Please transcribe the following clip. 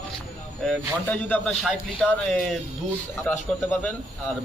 ঘন্টায় যদি আপনার 60 লিটার দুধ ক্রাশ করতে পারবেন। আর।